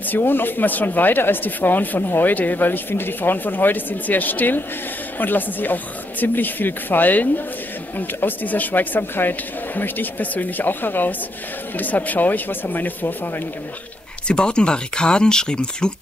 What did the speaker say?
Oftmals schon weiter als die Frauen von heute, weil ich finde, die Frauen von heute sind sehr still und lassen sich auch ziemlich viel gefallen. Und aus dieser Schweigsamkeit möchte ich persönlich auch heraus. Und deshalb schaue ich, was haben meine Vorfahren gemacht. Sie bauten Barrikaden, schrieben Flug.